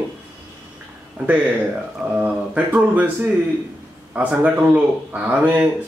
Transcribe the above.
అంటే పెట్రోల్ వేసి ఆ సంఘటనలో ఆమె